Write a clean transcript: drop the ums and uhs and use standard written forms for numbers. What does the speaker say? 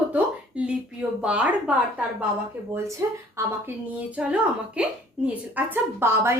তো লিপিও বারবার তার বাবাকে বলছে, আমাকে নিয়ে চলো, আমাকে নিয়ে চলো। আচ্ছা, বাবাই।